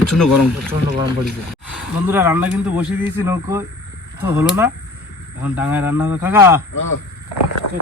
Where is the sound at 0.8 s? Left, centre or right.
Centre.